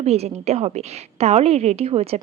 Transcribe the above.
ভেজে নিতে হবে, তাহলেই রেডি হয়ে যাবে।